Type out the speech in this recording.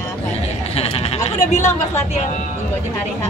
Aku udah bilang pas latihan, tunggu aja hari H.